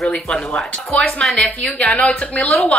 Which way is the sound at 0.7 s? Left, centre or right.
Left.